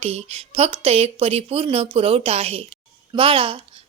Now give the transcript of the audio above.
फक्त एक परिपूर्ण पुरवठा आहे. बाळा.